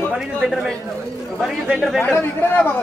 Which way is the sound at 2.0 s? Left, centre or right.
Left.